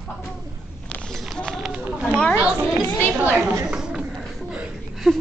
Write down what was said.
Mark? The stapler.